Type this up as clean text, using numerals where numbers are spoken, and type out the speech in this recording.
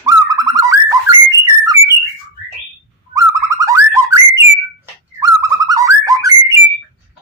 (no speech)